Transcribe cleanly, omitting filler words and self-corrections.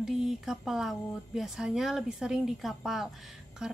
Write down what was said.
Di kapal laut, biasanya lebih sering di kapal.